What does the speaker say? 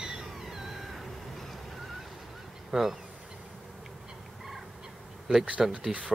Well, lake's starting to defrost.